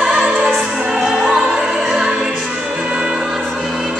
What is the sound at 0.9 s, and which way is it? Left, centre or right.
Opera, centre.